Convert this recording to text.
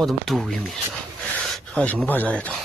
ꯑꯗꯨꯝ ꯇꯨꯈꯤꯕꯅꯤ꯫ ꯁ꯭ꯋꯥꯏꯁꯤꯃꯨꯛ ꯐꯖꯔꯦ ꯑꯗꯣ꯫